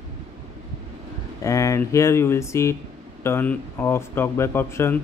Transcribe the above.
And here you will see turn off TalkBack option.